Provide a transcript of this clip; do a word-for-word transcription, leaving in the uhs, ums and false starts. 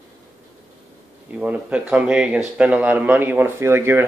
You wanna put, come here, you're gonna spend a lot of money. You wanna feel like you're at